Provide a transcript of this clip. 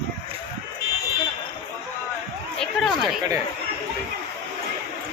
ఎక్కడో మరి. ఎక్కడే.